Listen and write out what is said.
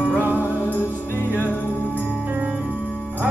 Cries the end.